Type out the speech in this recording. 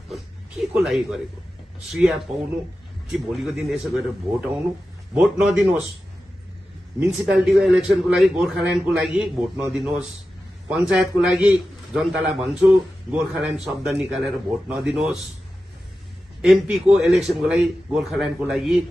के को लागि गरेको? श्रेय पाउनु कि भोलिको दिन यसो गरेर भोट आउनु? भोट नदिनुहोस्। म्युनिसिपालिटीको इलेक्सनको लागि गोर्खाल्यान्डको लागि भोट नदिनुहोस्। पञ्चायतको लागि जनतालाई भन्छु, गोर्खाल्यान्ड शब्द निकालेर भोट नदिनुहोस्। एमपीको इलेक्सनको लागि गोर्खाल्यान्डको लागि।